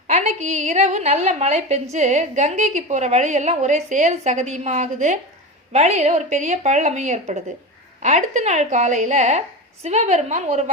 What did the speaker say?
அன்னைக்கு இரவு நல்ல மழை பெஞ்சு கங்கைக்கு போகிற வழியெல்லாம் ஒரே சேறு சகதியுமாகுது. வழியில் ஒரு பெரிய பள்ளமும் ஏற்படுது. அடுத்த நாள் காலையில் சிவபெருமான் ஒரு